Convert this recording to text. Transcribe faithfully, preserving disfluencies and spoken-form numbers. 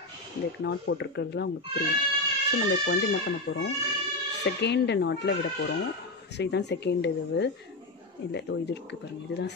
இந்த நாட் போட்டிருக்கிறதுலாம் உங்களுக்கு புரியும். ஸோ நம்ம இப்போ வந்து என்ன பண்ண போகிறோம், செகண்ட் நாட்டில் விட போகிறோம். ஸோ இதுதான் செகண்ட் இது. இல்லை, இதோ இது இருக்குது பாருங்கள், இதுதான்.